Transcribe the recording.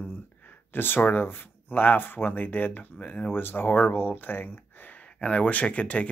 Just sort of laughed when they did, and it was the horrible thing. And I wish I could take